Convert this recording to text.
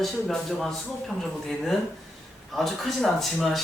실면적 한 20평 정도 되는 아주 크진 않지만.